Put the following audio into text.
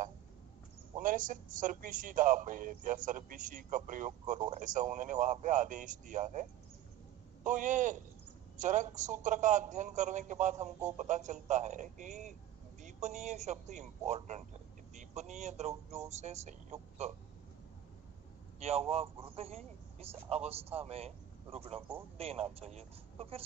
है। उन्होंने सिर्फ सर्पिषी दापयेत या सर्पिषी का प्रयोग करो, ऐसा उन्होंने वहां पे आदेश दिया है। तो ये चरक सूत्र का अध्ययन करने के बाद हमको पता चलता है कि दीपनीय शब्द इंपॉर्टेंट है कि दीपनीय द्रव्यों से संयुक्त किया हुआ घृत ही इस अवस्था में रुग्ण को देना चाहिए। तो फिर।